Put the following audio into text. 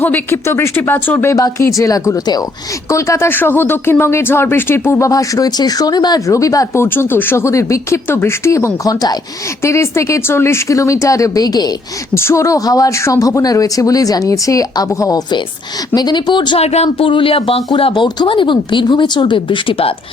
বিক্ষিপ্ত বৃষ্টিপাত চলবে বাকি জেলাগুলোতেও। কলকাতা সহ দক্ষিণবঙ্গে ঝড় বৃষ্টির পূর্বাভাস রয়েছে। শনিবার রবিবার পর্যন্ত শহরের বিক্ষিপ্ত বৃষ্টি এবং ঘন্টায় 30 থেকে 40 কিলোমিটার বেগে ঝোড়ো হাওয়ার সম্ভাবনা রয়েছে বলে জানিয়েছে আবহাওয়া অফিস। মেদিনীপুর, ঝাড়গ্রাম, পুরুলিয়া, বাঁকুড়া, বর্ধমান এবং বীরভূমে চলবে বৃষ্টিপাত।